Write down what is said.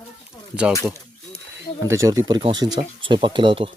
जाळतो आणि त्याच्यावरती परिकावशींचा स्वयंपाक केला जातो.